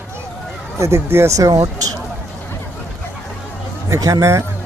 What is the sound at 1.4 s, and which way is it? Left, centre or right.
Speech, right.